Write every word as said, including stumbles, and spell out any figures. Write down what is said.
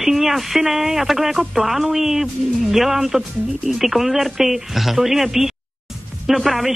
Upřímně asi ne, já takhle jako plánuji, dělám to, ty koncerty, Aha. tvoříme písně. No právě.